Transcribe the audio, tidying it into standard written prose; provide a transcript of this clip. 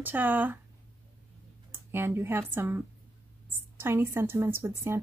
Santa, and you have some tiny sentiments with Santa.